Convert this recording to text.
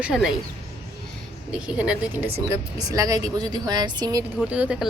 নাই, দেখি এখানে আর দুই তিনটা সিম বেশি লাগাই দিব যদি হয়। আর সিমের ধরতে ধরতে একটা।